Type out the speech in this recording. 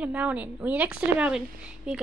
The mountain. When you're next to the mountain, you